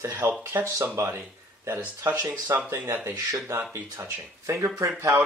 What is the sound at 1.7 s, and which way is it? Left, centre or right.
Speech, right.